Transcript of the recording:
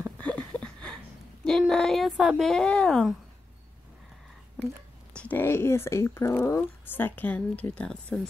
Janaya Sabel. Today is April 2nd, 2000.